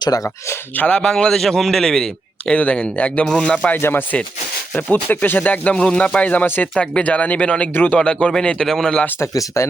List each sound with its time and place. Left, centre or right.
0.1 s speech: left
0.8 s a man's voice: centre
2.5 s a man's voice: left
3.8 s a man's voice: left
4.7 s speech: left
7.7 s a man's voice: left
7.9 s a man's voice: centre
9.6 s speech: left